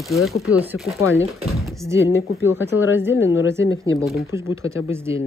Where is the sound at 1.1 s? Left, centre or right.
Centre.